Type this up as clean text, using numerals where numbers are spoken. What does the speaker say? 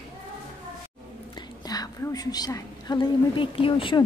Ne yapıyorsun sen? Halayı mı bekliyorsun?